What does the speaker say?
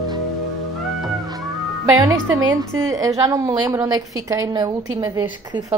Bem, honestamente, eu já não me lembro onde é que fiquei na última vez que falei.